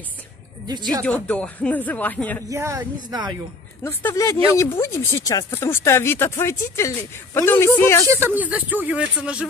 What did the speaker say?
Девчата, Видео до названия. Я не знаю. Но вставлять мы не будем сейчас, потому что вид отвратительный. Потом, у нее вообще там не застегивается на животе.